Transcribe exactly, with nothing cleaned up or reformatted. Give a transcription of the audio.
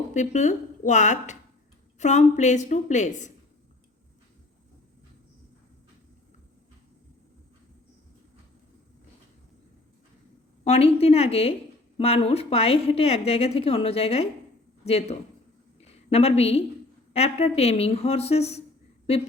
People walked from place to place. অনেক দিন আগে মানুষ পায়ে হেঁটে এক জায়গা থেকে অন্য জায়গায় যেত। Number B, after taming horses, people.